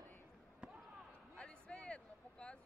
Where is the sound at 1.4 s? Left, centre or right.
Centre.